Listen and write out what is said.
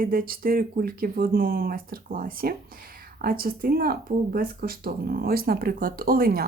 Йде 4 кульки в одному майстер-класі, а частина по безкоштовному. Ось, наприклад, оленя.